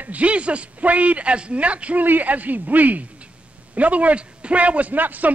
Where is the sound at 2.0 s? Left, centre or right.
Right.